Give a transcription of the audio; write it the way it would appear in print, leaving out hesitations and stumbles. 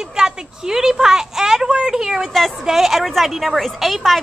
We've got the cutie pie Edward here with us today. Edward's ID number is A5.